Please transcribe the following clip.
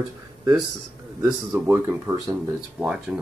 This is a woken person that's watching.